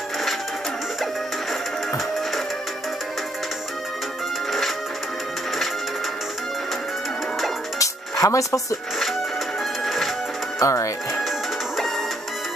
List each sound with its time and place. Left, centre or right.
4.5 s music: centre
7.8 s music: left
9.8 s music: centre
10.6 s speech: left